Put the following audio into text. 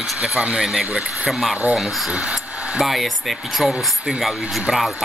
De fapt nu e negru, cred că maro, nu știu. Da, este piciorul stâng al lui Gibraltar.